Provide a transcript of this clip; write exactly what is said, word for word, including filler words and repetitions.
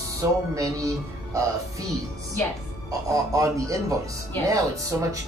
So many uh, fees. Yes. On the invoice. Yes. Now it's so much.